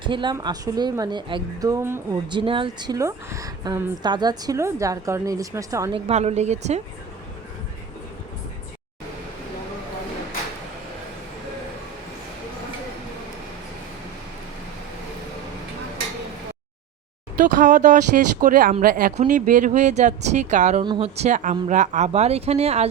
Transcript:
খেলাম, আসলে মানে একদম অরিজিনাল ছিল, তাজা ছিল, যার কারণে ইলিশ মাছটা অনেক ভালো লেগেছে। তো খাওয়া দাওয়া শেষ করে আমরা এখনই বের হয়ে যাচ্ছি, কারণ হচ্ছে আমরা আবার এখানে।